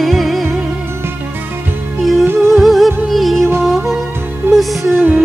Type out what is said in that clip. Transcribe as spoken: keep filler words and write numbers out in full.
指を結ん。